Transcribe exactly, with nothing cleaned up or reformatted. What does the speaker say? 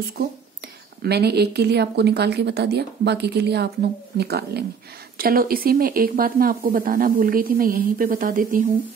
उसको। मैंने एक के लिए आपको निकाल के बता दिया, बाकी के लिए आप लोग निकाल लेंगे। चलो इसी में एक बात मैं आपको बताना भूल गई थी, मैं यहीं पे बता देती हूँ।